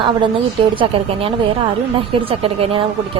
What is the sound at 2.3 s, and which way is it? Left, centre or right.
Speech, right.